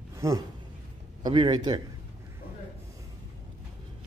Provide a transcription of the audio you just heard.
Huh. I'll be right there. Okay.